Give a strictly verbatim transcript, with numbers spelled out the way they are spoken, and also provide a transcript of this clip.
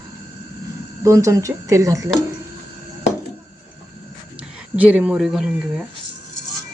दोन चमचे तेल घातले. जिरे मोहरी घालून घेऊया.